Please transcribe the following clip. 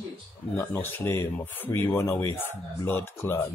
I'm not no slave. I'm a free runaway bloodclaat.